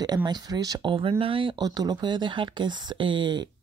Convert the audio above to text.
In my fridge overnight, o tú lo puedes dejar que es.